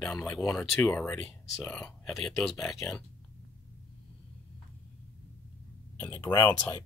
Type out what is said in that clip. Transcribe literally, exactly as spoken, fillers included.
Down to like one or two already, so I have to get those back in. And the ground type.